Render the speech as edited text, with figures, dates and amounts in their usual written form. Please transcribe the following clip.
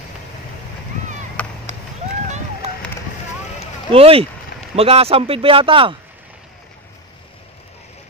Uy! Mag-aasampid ba yata?